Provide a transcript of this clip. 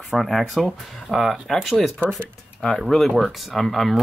Front axle actually is perfect. It really works. I'm